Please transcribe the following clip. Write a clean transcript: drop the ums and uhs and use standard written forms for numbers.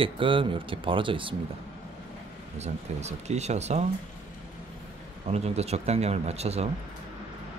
게끔 이렇게 벌어져 있습니다. 이 상태에서 끼셔서 어느 정도 적당량을 맞춰서.